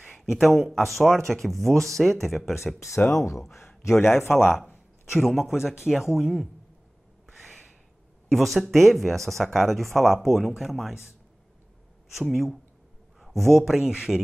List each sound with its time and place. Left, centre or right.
0.0 s speech: centre
3.1 s speech: left
3.5 s a sound: left
4.3 s speech: centre
7.3 s a sound: centre
8.3 s speech: centre
12.2 s speech: centre